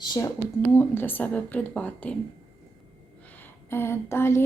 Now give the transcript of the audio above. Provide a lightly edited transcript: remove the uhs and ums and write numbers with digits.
Ще одну для себе придбати. Далі.